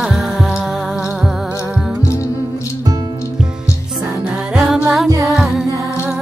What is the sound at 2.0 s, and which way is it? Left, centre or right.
Music, left.